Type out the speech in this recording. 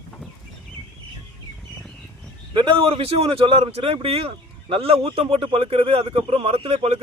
ரெண்டாவது ஒரு விஷயம் ஒன்று சொல்ல ஆரம்பிச்சிடறேன். இப்படி நல்லா ஊத்தம் போட்டு பழுக்கிறது, அதுக்கப்புறம் மரத்திலே பழுக்கிறது.